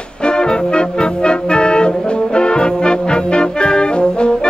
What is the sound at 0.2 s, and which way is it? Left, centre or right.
Music, left.